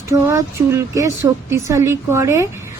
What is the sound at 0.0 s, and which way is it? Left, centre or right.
Speech, centre.